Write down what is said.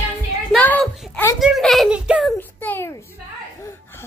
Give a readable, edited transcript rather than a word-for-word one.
No, Enderman is downstairs.